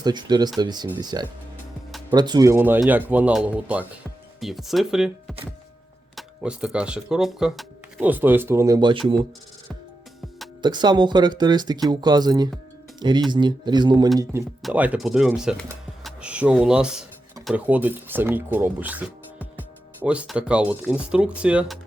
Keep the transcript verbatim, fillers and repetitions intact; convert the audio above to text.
чотириста вісімдесят. Працює вона як в аналогу, так і в цифрі. Ось така ще коробка. Ну, з тої сторони бачимо так само характеристики указані, різні, різноманітні. Давайте подивимося, що у нас приходить в самій коробочці. Ось така от інструкція.